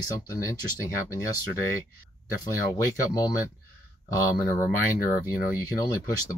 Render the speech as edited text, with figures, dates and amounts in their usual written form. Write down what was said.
Something interesting happened yesterday. Definitely a wake-up moment and a reminder of, you know, you can only push the